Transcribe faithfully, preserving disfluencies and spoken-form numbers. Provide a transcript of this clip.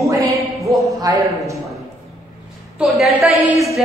हैं वो higher energy वाले। तो delta E is.